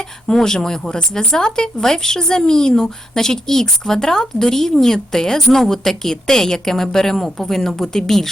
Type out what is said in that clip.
Можемо його розв'язати, ввевши заміну. Значить, х квадрат дорівнює t, знову таки t, яке ми беремо, повинно бути більше.